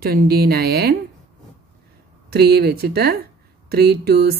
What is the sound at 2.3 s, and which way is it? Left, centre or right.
Speech, right.